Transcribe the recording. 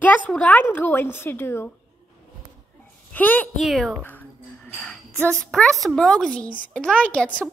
Guess what I'm going to do? Hit you. Just press emojis and I get some.